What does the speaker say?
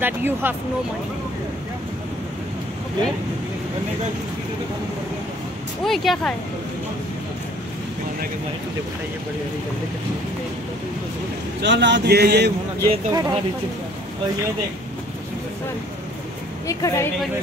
That you have no money. ओए क्या खाए? चल ये तो और ये देख, ये कढ़ाई पनीर।